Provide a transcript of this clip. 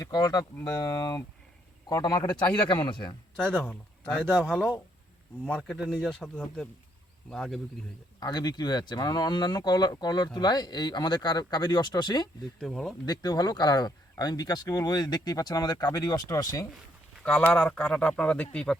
করলাটা মার্কেটের চাহিদা কেমন আছে? চাহিদা ভালো, চাহিদা ভালো, মার্কেটে নিয়ে যাওয়ার সাথে সাথে আগে বিক্রি হয়ে যায়। আগে বিক্রি হয়ে যাচ্ছে, মানে অন্যান্য করলার তুলায় এই আমাদের কাবেরী 88 দেখতে ভালো, দেখতেও ভালো, কালার। আমি বিকাশকে বলবো, এই দেখতেই পাচ্ছেন আমাদের কাবেরী 88 কালার আর কাটাটা আপনারা দেখতেই পাচ্ছেন।